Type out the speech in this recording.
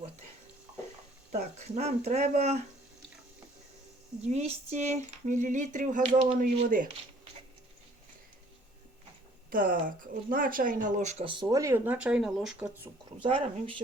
Так, нам треба 200 мл газованої води. Так, одна чайна ложка солі, одна чайна ложка цукру. Зараз ми все.